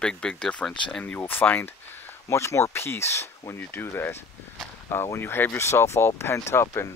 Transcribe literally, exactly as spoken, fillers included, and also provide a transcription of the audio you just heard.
Big, big difference, and you will find much more peace when you do that. Uh, when you have yourself all pent up and